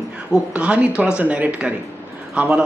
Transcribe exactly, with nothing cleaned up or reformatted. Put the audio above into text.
वो कहानी थोड़ा सा नरेट करी हमारा।